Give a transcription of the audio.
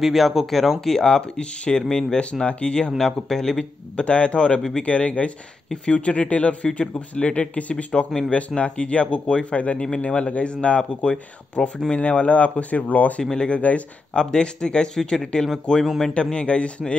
अभी भी आपको कह रहा हूँ कि आप इस शेयर में इन्वेस्ट ना कीजिए। हमने आपको पहले भी बताया था और अभी भी कह रहे हैं गाइस कि फ्यूचर रिटेल और फ्यूचर ग्रुप से रिलेटेड किसी भी स्टॉक में इन्वेस्ट ना कीजिए, आपको कोई फ़ायदा नहीं मिलने वाला गाइस, ना आपको कोई प्रॉफिट मिलने वाला, आपको सिर्फ लॉस ही मिलेगा गाइस। आप देख सकते हैं guys future retail में कोई मोमेंटम नहीं है गाइस, इसने।